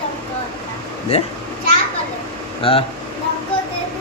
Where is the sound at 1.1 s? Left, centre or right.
Left.